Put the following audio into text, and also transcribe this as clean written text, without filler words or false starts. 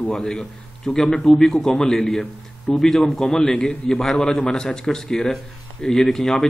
आ जाएगा। क्योंकि हमने 2b को कॉमन ले लिया है, 2b जब हम कॉमन लेंगे, ये बाहर वाला जो minus H cut square है, ये देखिए यहाँ पे।